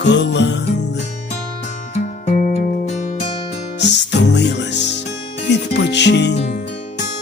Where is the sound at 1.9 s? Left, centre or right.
Left.